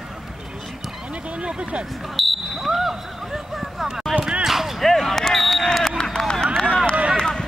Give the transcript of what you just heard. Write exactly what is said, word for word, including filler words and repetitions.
Do niego, do niego wyszedł!